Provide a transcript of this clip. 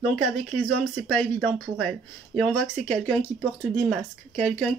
Donc avec les hommes, c'est pas évident pour elle. Et on voit que c'est quelqu'un qui porte des masques, quelqu'un